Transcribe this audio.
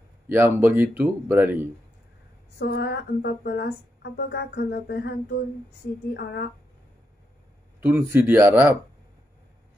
Yang begitu berani. Soalan 14. Apakah kelebihan Tun Sidi Arab? Tun Sidi Arab.